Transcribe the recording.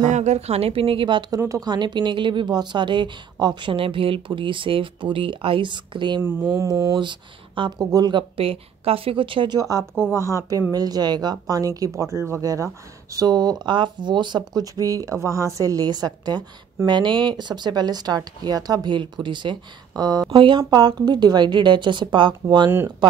मैं अगर खाने पीने की बात करूं तो खाने पीने के लिए भी बहुत सारे ऑप्शन है। भेलपुरी, सेव पूरी, आइसक्रीम, मोमोज़, आपको गोलगप्पे, काफ़ी कुछ है जो आपको वहाँ पे मिल जाएगा, पानी की बॉटल वगैरह। सो आप वो सब कुछ भी वहाँ से ले सकते हैं। मैंने सबसे पहले स्टार्ट किया था भेलपुरी से। और यहाँ पार्क भी डिवाइडेड है, जैसे पार्क 1,